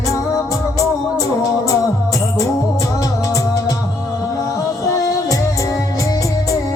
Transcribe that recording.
પગમો જોર રઘુવરા.